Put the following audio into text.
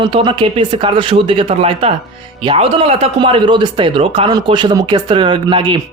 ಅಂತವ್ರನ್ನ KPSC ಕಾರ್ಯದರ್ಶಿ ಹುದ್ದೆಗೆ ತರಲಾಯ್ತಾ? ಯಾವುದನ್ನ ಲತಾ ಕುಮಾರಿ ವಿರೋಧಿಸ್ತಾ ಇದ್ರು, ಕಾನೂನು ಕೋಶದ ಮುಖ್ಯಸ್ಥರನ್ನಾಗಿ.